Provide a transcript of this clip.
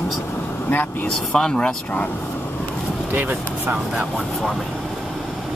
Nappy's Fun Restaurant. David found that one for me.